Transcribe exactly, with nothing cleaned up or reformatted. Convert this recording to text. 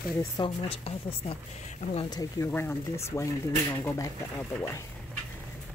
But it's so much other stuff. I'm gonna take you around this way and then we're gonna go back the other way.